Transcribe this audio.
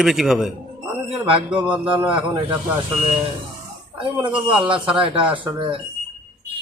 কিভাবে? মানুষের ভাগ্য বদলানো এখন এটা তো আসলে আমি মনে করবো আল্লাহ ছাড়া এটা আসলে।